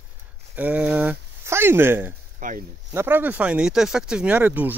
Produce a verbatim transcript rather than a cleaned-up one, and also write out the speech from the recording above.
Eee, fajny! Fajny. Naprawdę fajny i te efekty w miarę duże.